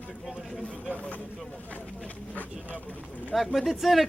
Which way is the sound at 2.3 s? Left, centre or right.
Left.